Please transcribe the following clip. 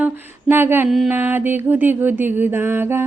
నగన్న దిగు దిగు దిగు నాగా.